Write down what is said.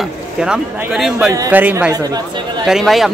क्या नाम? करीम भाई। करीम भाई, सॉरी करीम भाई।